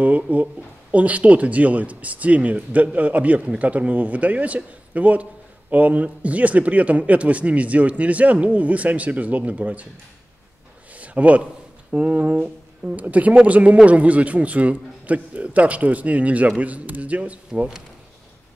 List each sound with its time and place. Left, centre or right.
0.0 s speech: right
11.0 s a sound: right
11.9 s speech: right